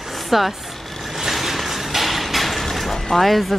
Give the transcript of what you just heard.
Sus. Why is this